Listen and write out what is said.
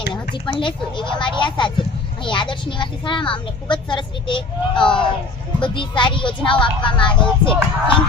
અને હજી પણ લેશું એવી અમારી આશા છે. અહીં આદર્શ નિવાસી શાળામાં અમને ખૂબ જ સરસ રીતે બધી સારી યોજનાઓ આપવામાં આવેલ છે. Thank.